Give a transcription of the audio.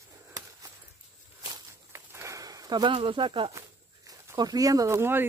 Tal vez nos lo saca corriendo don Ori.